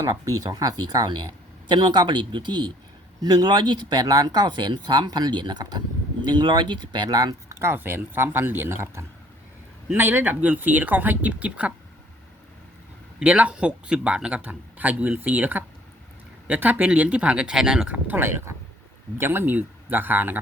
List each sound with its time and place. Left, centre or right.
0.0 s speech: right
1.6 s speech: right
3.2 s speech: right
7.6 s a man's voice: right
13.2 s a man's voice: centre
18.2 s a man's voice: right